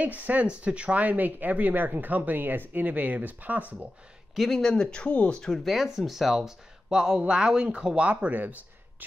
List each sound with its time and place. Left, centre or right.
0.0 s speech: right
4.4 s speech: centre
5.0 s speech: left
5.4 s speech: centre; by 8.5 s right